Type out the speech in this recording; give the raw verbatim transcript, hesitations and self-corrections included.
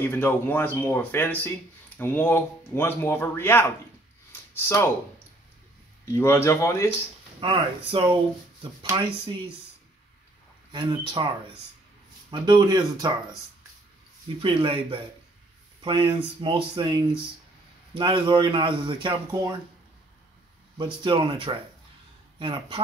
Even though one's more of a fantasy and one, one's more of a reality. So, you wanna jump on this? All right, so the Pisces and the Taurus. My dude here is a Taurus. He's pretty laid back. Plans most things, not as organized as a Capricorn, but still on the track. And a